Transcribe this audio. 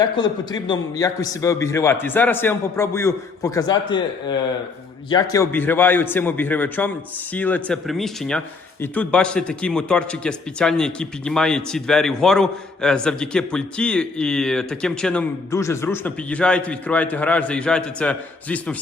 Деколи потрібно якось себе обігрівати. І зараз я вам попробую показати, як я обігріваю цим обігрівачом ціле це приміщення. І тут, бачите, такий моторчик є спеціальний, який піднімає ці двері вгору завдяки пульті. І таким чином дуже зручно під'їжджаєте, відкриваєте гараж, заїжджаєте. Це, звісно,